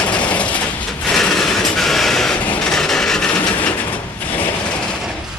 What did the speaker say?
(no speech)